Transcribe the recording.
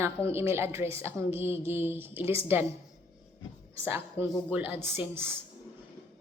Akong email address akong gi ilisdan sa akong Google AdSense.